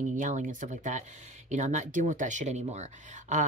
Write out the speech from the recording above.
And yelling and stuff like that. You know, I'm not dealing with that shit anymore.